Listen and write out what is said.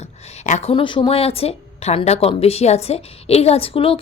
এখনও সময় আছে, ঠান্ডা কম বেশি আছে, এই গাছগুলোও।